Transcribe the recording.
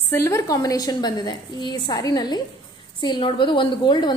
Silver combination ಬಂದಿದೆ ಈ ಸ್ಯಾರಿನಲ್ಲಿ. C, ಇಲ್ಲಿ ನೋಡ್ಬೋದು, ಒಂದು ಗೋಲ್ಡ್.